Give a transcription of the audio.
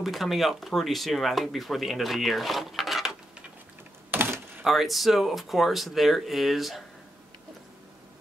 Be coming up pretty soon, I think before the end of the year. Alright, so of course there is